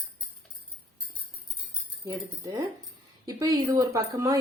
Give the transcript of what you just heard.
எடுத்துட்டு இப்போ இது ஒரு பக்கமாக.